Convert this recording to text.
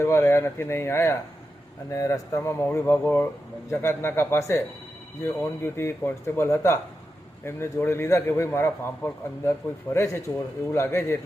રહ્યા નથી ને અહીં આવ્યા અને રસ્તામાં મવડી ભાગોળ જકાતનાકા પાસે જે on duty constable હતા એમને જોડે લીધા કે ભાઈ, મારા ફાર્મ પર અંદર કોઈ ફરે છે ચોર એવું લાગે છે.